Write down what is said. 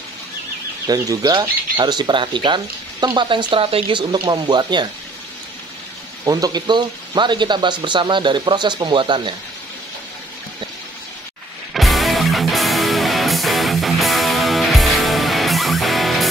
Dan juga harus diperhatikan tempat yang strategis untuk membuatnya. Untuk itu, mari kita bahas bersama dari proses pembuatannya.